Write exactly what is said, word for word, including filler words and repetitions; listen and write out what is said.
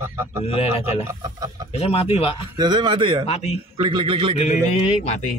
Lah lah lah. Biasanya mati, Pak. Biasanya mati ya? Mati. Klik klik klik klik gitu. Klik mati.